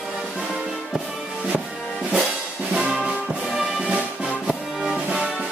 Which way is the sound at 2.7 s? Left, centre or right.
Right.